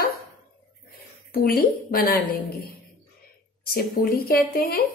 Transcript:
पूली बना लेंगे। इसे पूली कहते हैं।